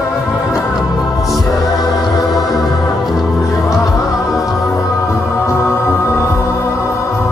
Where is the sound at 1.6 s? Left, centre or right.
Centre.